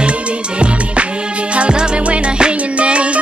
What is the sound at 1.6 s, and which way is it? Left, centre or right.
Music, right.